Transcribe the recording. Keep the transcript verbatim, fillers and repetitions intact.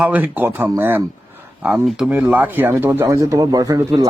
স্বাভাবিক কথা ম্যান। আমি তুমি লাকি, আমি তোমার আমি যে তোমার বয়ফ্রেন্ড, তুমি।